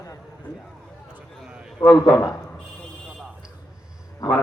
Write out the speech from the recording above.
ফুলতলা। আমার।